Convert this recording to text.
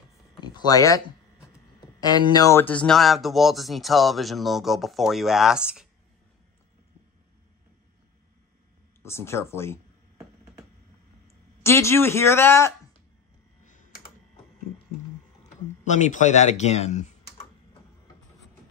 Let me play it. And no, it does not have the Walt Disney Television logo before you ask. Listen carefully. Did you hear that? Let me play that again.